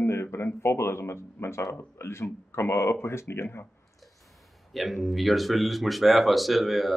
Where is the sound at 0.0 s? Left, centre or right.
Left.